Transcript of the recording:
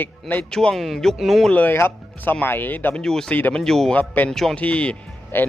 ในช่วงยุคนู้นเลยครับ สมัย WCW ครับ เป็นช่วงที่